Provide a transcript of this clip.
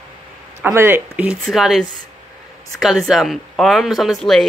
I mean, he's got his arms on his legs.